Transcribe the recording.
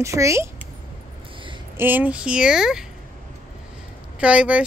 Entry in here, driver's.